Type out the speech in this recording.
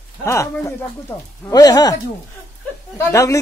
Ha. Oi, ha. Dagli.